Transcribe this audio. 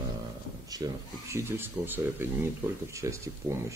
членов попечительского совета, не только в части помощи.